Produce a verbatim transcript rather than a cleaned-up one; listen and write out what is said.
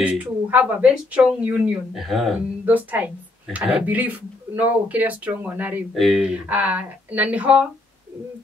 To have a very strong union Aha. in those times, and I believe no ũkĩrĩ strong ona rĩu. Eh. Ah, na nĩho.